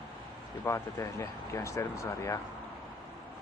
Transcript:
İbadet ehli gençlerimiz var ya.